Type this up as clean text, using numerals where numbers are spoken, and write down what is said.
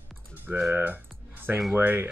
the same way